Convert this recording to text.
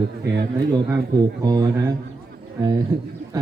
กแขนนะโยมห้ามผูกคอนะ